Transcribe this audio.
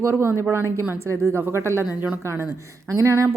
കുറവ് തോന്നിയപ്പോഴാണ് എനിക്ക് മനസ്സിലായത് കഫക്കെട്ടല്ല നെഞ്ചുണക്കാണെന്ന്. അങ്ങനെയാണ് ഞാൻ.